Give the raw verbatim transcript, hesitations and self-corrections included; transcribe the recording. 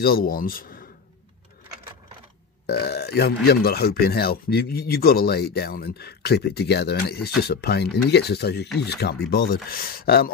Other ones, uh, you haven't, you haven't got a hope in hell. You, you, you've got to lay it down and clip it together, and it's just a pain. And you get to the stage you just can't be bothered. Um,